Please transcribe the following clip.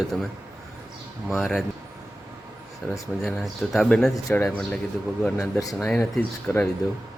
તમે મહારાજ સરસ મજાના. તો ધાબે નથી ચડાય, એટલે કીધું ભગવાનના દર્શન અહીં નથી જ કરાવી દઉં.